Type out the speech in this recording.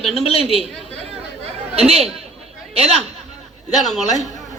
പെണ്ണുമ്പിള്ള എന്തേ? എന്തേ? ഏതാ? ഇതാണോ മോളെ?